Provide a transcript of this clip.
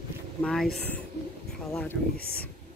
Mas falaram isso.